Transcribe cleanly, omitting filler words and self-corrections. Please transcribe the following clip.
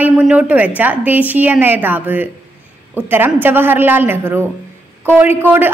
മുന്നോട്ടുവച്ച ദേശീയ നേതാവ്? ഉത്തരം ജവഹർലാൽ നെഹ്റു. കോഴിക്കോട്.